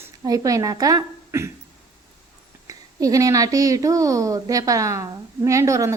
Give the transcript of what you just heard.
అయిపోయినాక ఇక నేను అటు ఇటు మెయిన్ డోర్ ఉంది.